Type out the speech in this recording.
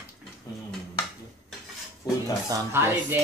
Full cast. Holiday.